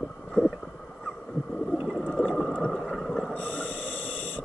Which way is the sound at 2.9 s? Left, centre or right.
Centre.